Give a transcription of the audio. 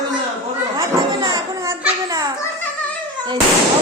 হাত দেবে না, এখন হাত দেবে না। এই।